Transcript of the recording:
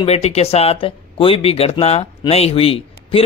बेटी के साथ कोई भी घटना नहीं हुई। फिर।